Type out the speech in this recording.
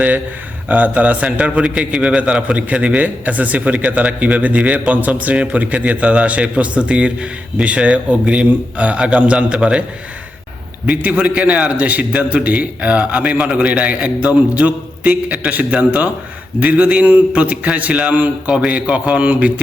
তারা সেন্টার পরীক্ষায় কীভাবে তারা পরীক্ষা দিবে, এসএসসি পরীক্ষা তারা কীভাবে দিবে, পঞ্চম শ্রেণীর পরীক্ষা দিয়ে তারা সেই প্রস্তুতির বিষয়ে অগ্রিম আগাম জানতে পারে। বৃত্তি পরীক্ষা নেওয়ার যে সিদ্ধান্তটি, আমি মনে করি এটা একদম যৌক্তিক একটা সিদ্ধান্ত। দীর্ঘদিন প্রতীক্ষায় ছিলাম কবে কখন বৃত্তি।